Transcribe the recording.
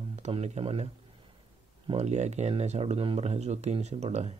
तो हमने क्या माना, मान लिया कि एन ऐसा ऑड नंबर है जो 3 से बड़ा है।